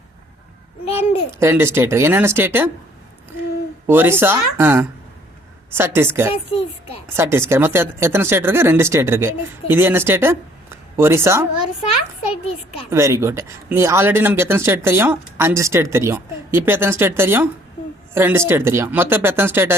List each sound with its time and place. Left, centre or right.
0.9 s a child's voice: left
1.4 s speech: centre
3.8 s speech: centre
12.9 s speech: centre